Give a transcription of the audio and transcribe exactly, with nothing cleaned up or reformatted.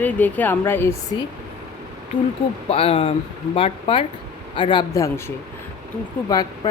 দেখে আমরা এসছি তুলকু বার্ড পার্ক আর রাবধাংশে। তুলকু বার্ড।